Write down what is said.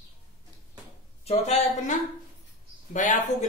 चौथा है अपना बयाफो।